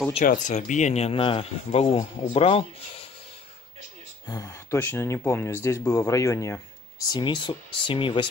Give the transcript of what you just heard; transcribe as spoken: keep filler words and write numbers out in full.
Получается, биение на валу убрал. Точно не помню, здесь было в районе семи-восьми.